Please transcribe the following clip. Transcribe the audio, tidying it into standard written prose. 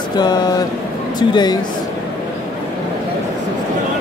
2 days.